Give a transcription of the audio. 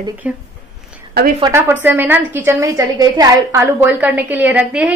देखिए अभी फटाफट से मैं ना किचन में ही चली गई थी, आलू बॉईल करने के लिए रख दिए है।